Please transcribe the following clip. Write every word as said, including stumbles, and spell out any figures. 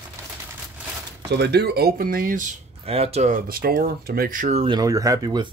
So they do open these at uh, the store to make sure, you know, you're happy with.